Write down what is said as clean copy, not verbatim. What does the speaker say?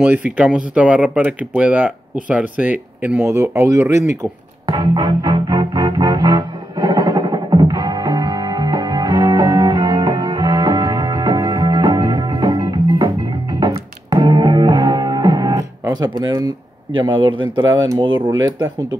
Modificamos esta barra para que pueda usarse en modo audio rítmico. Vamos a poner un llamador de entrada en modo ruleta junto